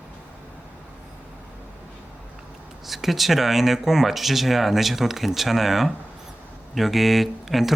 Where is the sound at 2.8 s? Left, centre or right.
Centre.